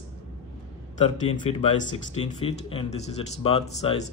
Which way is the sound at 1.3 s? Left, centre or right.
Left.